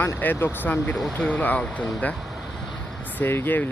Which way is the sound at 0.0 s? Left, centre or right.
Left.